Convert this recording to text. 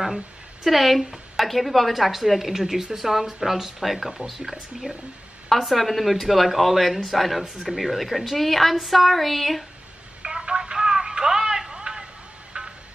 From today. I can't be bothered to actually like introduce the songs, but I'll just play a couple so you guys can hear them. Also, I'm in the mood to go like all in, so I know this is gonna be really cringy. I'm sorry.